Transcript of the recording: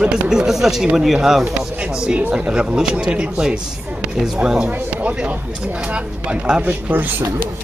This is actually when you have a revolution taking place, is when an average person.